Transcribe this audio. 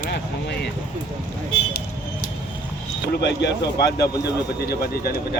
બોલો ભાઈ, 1100, 5, 10, 15, 20, 25, 35, 40, 50.